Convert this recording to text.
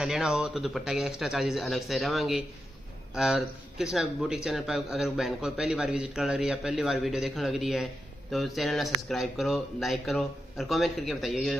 लेना हो तो दुपट्टा के एक्स्ट्रा चार्जेस अलग से रहेंगे। और कृष्णा बुटीक चैनल पर अगर बहन को पहली बार विजिट करने लग रही है या पहली बार वीडियो देखने लग रही है तो चैनल ना सब्सक्राइब करो, लाइक करो और कमेंट करके बताइए।